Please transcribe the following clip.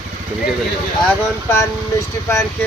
এখন পান, মিষ্টি পান খেয়ে।